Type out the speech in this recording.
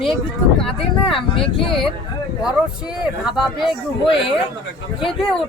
মেঘ তো কাঁদে না, মেঘের পরশে ভাবাবেগ হয়ে কেঁদে।